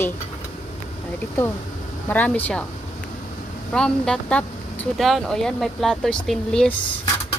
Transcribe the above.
Ay, dito. Marami siya. From the top to down. O yan, may plato stainless.